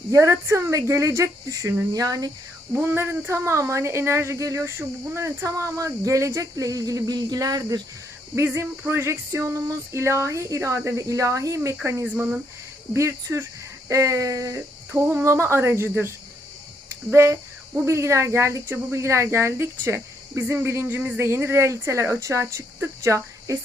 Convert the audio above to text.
Yaratım ve gelecek düşünün. Yani bunların tamamı, hani enerji geliyor şu, bunların tamamı gelecekle ilgili bilgilerdir. Bizim projeksiyonumuz ilahi irade ve ilahi mekanizmanın bir tür tohumlama aracıdır. Ve bu bilgiler geldikçe, bu bilgiler geldikçe bizim bilincimizde yeni realiteler açığa çıktıkça.